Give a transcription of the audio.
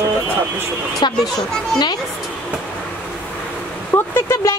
2600। 2600। Next, প্রত্যেকটা।